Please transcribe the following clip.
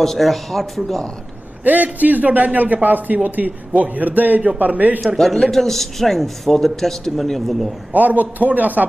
Was a heart for God. एक चीज जो डैनियल के पास थी वो थी वो हृदय जो परमेश्वर के लिए। That little strength for the testimony of the Lord. और वो थोड़ा सा।